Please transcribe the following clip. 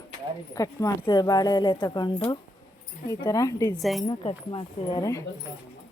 Cut ಮಾಡ್ತಿದ್ದಾರೆ. ಬಾಳೆ ಎಲೆ ತಗೊಂಡು ಈ ಥರ ಡಿಸೈನು ಕಟ್ ಮಾಡ್ತಿದ್ದಾರೆ.